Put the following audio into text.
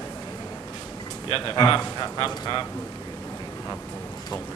อย่าถ่ายภาพครับครับ ครับตรง